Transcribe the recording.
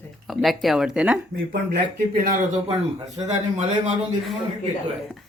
Black tea आवडते ना? मी पण ब्लॅक टी पिणार होतो, पण हर्षदाने मलाई मारून दिली म्हणून मी पितोय.